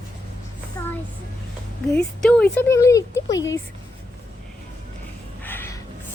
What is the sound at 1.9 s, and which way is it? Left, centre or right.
Speech, centre.